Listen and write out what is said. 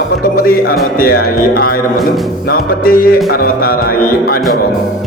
49 67 1000 വന്നു. 47 66 500 വന്നു.